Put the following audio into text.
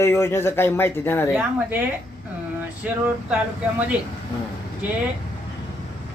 योजनेचं काही माहिती देणार आहे? यामध्ये शिरूर तालुक्यामध्ये जे.